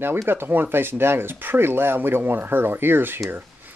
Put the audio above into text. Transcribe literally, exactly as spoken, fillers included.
Now we've got the horn facing down. It's pretty loud and we don't want to hurt our ears here.